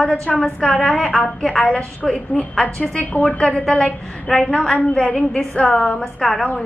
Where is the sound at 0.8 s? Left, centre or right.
Centre.